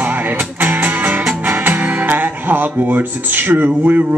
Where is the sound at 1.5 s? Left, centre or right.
Right.